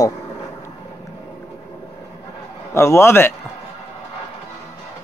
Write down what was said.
I love it.